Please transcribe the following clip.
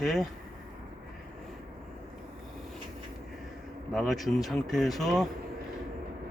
막아준 상태에서.